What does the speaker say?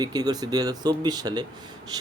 বিক্রি করছি 2024 সালে।